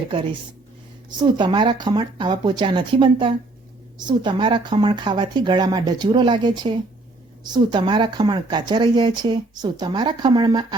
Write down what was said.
કરીશ. શું તમારા ખમણ આવા પોચા નથી બનતા? શું તમારા ખમણ ખાવાથી ગળામાં ડચુરો લાગે છે? શું તમારા ખમણ કાચા રહી જાય છે? શું તમારા ખમણમાં